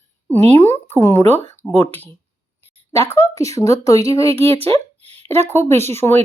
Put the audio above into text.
নিম কুমড়ো বটি। দেখো কি সুন্দর তৈরি হয়ে গিয়েছে। এটা খুব বেশি সময়।